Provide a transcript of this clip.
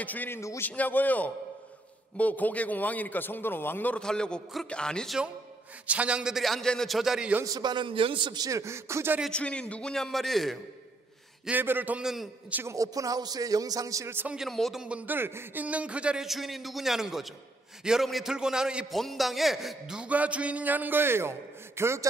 주인이 누구시냐고요? 뭐 고객은 왕이니까 성도는 왕노릇 하려고 그렇게 아니죠. 찬양대들이 앉아있는 저 자리, 연습하는 연습실, 그 자리의 주인이 누구냔 말이에요. 예배를 돕는 지금 오픈하우스의 영상실 섬기는 모든 분들 있는 그 자리의 주인이 누구냐는 거죠. 여러분이 들고 나는 이 본당에 누가 주인이냐는 거예요. 교육자.